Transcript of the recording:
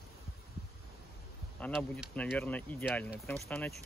Она будет, наверное, идеальная, потому что она чуть